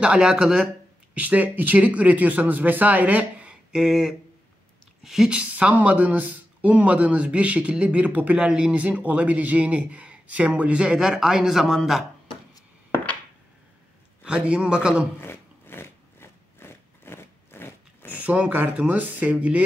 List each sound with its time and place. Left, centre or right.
0.0 s speech: right
1.1 s speech: right
3.7 s a sound: centre
5.0 s speech: centre
5.3 s speech: right
8.4 s a sound: centre
8.7 s speech: right; by 12.0 s centre
14.2 s speech: right
15.1 s a sound: left
18.1 s speech: right